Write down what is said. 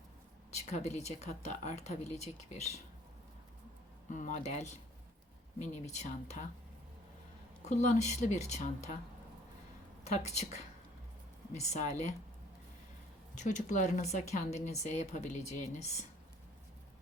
Çıkabilecek, hatta artabilecek bir model. Mini bir çanta. Kullanışlı bir çanta. Takçık misali. Çocuklarınıza, kendinize yapabileceğiniz.